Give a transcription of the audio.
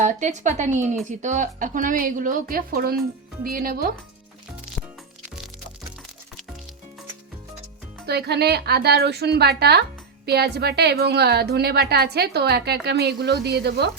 তেজপাতা নিয়ে নিয়েছি। তো এখন আমি এগুলোকে ফোড়ন দিয়ে নেব। তো এখানে আদা রসুন বাটা, পেঁয়াজ বাটা এবং ধনে বাটা আছে। তো একে একে আমি এগুলোও দিয়ে দেবো।